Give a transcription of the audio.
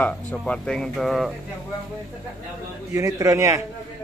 Supporting untuk unit drone-nya.